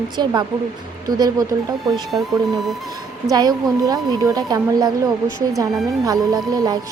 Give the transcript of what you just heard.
নিচ্ছি, আর বাবুর দুধের বোতলটাও পরিষ্কার করে নেব। যাই হোক বন্ধুরা, ভিডিওটা কেমন লাগলো অবশ্যই জানাবেন, ভালো লাগলে লাইক।